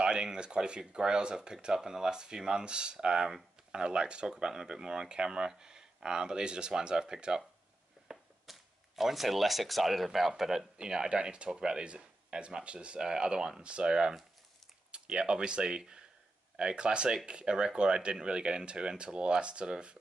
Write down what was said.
Exciting. There's quite a few grails I've picked up in the last few months, and I'd like to talk about them a bit more on camera, but these are just ones I've picked up. I wouldn't say less excited about, but you know, I don't need to talk about these as much as other ones. So yeah, obviously a classic, a record I didn't really get into until the last sort of